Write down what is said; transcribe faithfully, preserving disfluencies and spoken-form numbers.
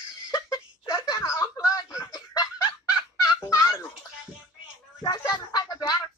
Santana, unplug it. Santana, take the battery.